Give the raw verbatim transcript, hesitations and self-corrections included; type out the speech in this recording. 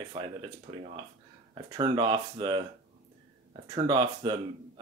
Wi-Fi that it's putting off. I've turned off the I've turned off the.